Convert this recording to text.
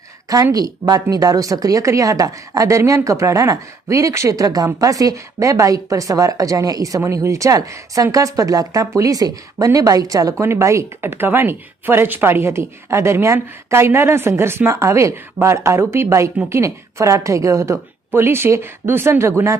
ખાનગી બાતમીદારો સક્રિય કર્યા હતા. આ દરમિયાન કપરાડાના વીરક્ષેત્ર ગામ પાસે બે બાઇક પર સવાર અજાણ્યા ઈસમોની હિલચાલ શંકાસ્પદ લાગતા પોલીસે બંને બાઇક ચાલકોને બાઇક અટકાવવાની ફરજ પાડી હતી. આ દરમિયાન કાયદાના સંઘર્ષમાં આવેલ બાળ આરોપી બાઇક મૂકીને ફરાર થઈ ગયો હતો. પોલીસે દૂષણ રઘુનાથ.